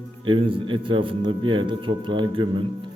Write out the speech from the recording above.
Evinizin etrafında bir yerde toprağa gömün.